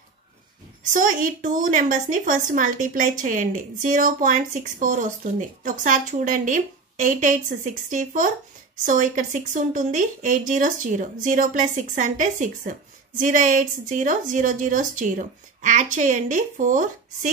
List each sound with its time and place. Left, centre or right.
0.8 s a woman's voice: right